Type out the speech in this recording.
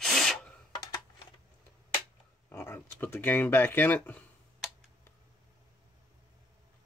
Alright, let's put the game back in it.